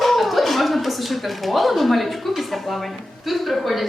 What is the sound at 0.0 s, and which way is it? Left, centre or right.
A woman's voice, centre.